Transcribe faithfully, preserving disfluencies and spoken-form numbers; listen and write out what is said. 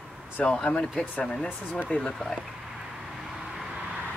So I'm gonna pick some, and this is what they look like.